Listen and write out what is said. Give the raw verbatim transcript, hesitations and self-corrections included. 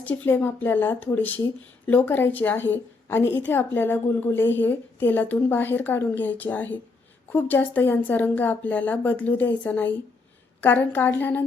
गॅसची फ्लेम आपल्याला थोडीशी लो करायची आहे आणि इथे आपल्याला गुलगुले हे तेलातून बाहेर काढून घ्यायचे आहे. खूप जास्त यांचा रंग आपल्याला बदलू द्यायचा नाही, कारण काढल्यानंतर.